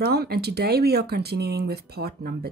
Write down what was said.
Realm, and today we are continuing with part number